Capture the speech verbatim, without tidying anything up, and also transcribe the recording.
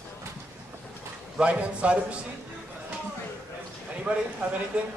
Right-hand side of your seat. Anybody have anything?